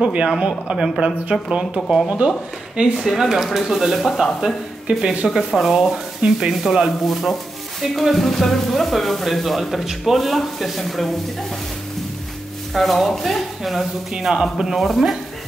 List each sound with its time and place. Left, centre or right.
0.0 s speech: right
3.0 s speech: centre
4.8 s speech: right
5.5 s speech: centre
7.1 s speech: centre
12.7 s speech: centre